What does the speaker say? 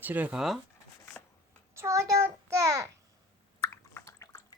칠해 가? 초록색.